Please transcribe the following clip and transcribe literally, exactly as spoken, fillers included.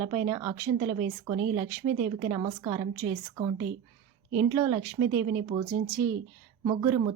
తలపైన అక్షింతలు వేసుకొని లక్ష్మీదేవికి నమస్కారం చేసుకోండి. ఇంట్లో లక్ష్మీదేవిని పూజించి ముగ్గురు.